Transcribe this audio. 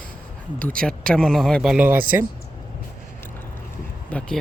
দু চারটা মনে হয় ভালো আছে, বাকি।